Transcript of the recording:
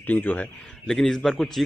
जो है, लेकिन इस बार कुछ।